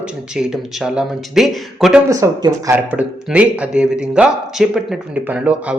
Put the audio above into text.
చేయటం చాలా మంచిది. కుటుంబ సౌఖ్యం ఏర్పడుతుంది. అదేవిధంగా చేపట్టినటువంటి పనిలో.